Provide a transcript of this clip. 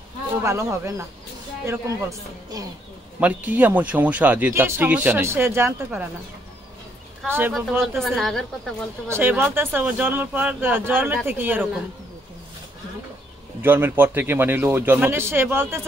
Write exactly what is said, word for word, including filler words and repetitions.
ও ভালো হবে না, এরকম বলছে। মানে কি এমন সমস্যা যে তার চিকিৎসা নেই? সে জানতে পারে না। সে বলতেছে সে বলতেছে ও জন্মের পর, জন্মের থেকে এরকম, জন্মের পর থেকে মানে হলো জন্ম, মানে সে বলতেছে।